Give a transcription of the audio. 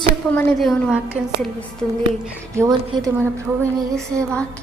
చెప్పమని దేవుని వాక్యం సెలవిస్తుంది. ఎవరికైతే మన ప్రభువైన యేసయ్య వాక్యం.